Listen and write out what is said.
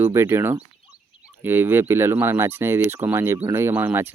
చూపెట్టిండు. ఇవే పిల్లలు, మనకు నచ్చినవి తీసుకోమని చెప్పిండు. ఇక మనకు నచ్చిన.